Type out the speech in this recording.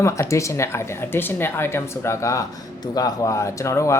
မှာ additional item။ Additional item ဆိုတာကသူကဟိုဟာကျွန်တော်တို့က